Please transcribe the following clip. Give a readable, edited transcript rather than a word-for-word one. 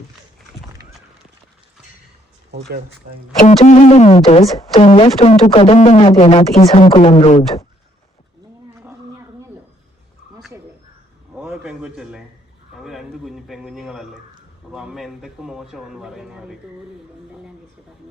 Okay. In 200 meters, turn left onto Kadambanadhyanath Ezhamkulam Road. അമ്മ ഇങ്ങനെ ആരും കുഞ്ഞ് അറിഞ്ഞല്ലോ, മോശമല്ലേ? മോനെ പെങ്കൊച്ചല്ലേ, ഞങ്ങൾ രണ്ട് കുഞ്ഞു പെൺകുഞ്ഞുങ്ങളല്ലേ. അപ്പൊ അമ്മ എന്തൊക്കെ മോശമാവെന്ന് പറയുന്നത് അറിയും. പോലും എന്തെല്ലാം ചേച്ചി പറഞ്ഞു.